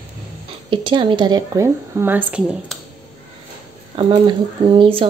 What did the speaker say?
এতিয়া আমি তাত এড কৰিম মাছখিনি। আমাৰ মানুহ তিনিজন।